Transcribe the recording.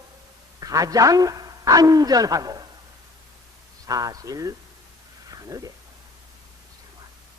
가장 안전하고 사실 하늘의 생활.